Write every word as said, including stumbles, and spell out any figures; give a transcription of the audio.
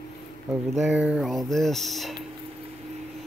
Over there, all this.